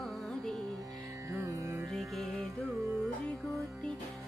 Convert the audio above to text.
দুর্গে দুর্গতি।